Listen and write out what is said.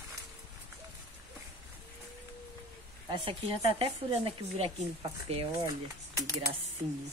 Essa aqui já tá até furando aqui o buraquinho do papel, olha que gracinha.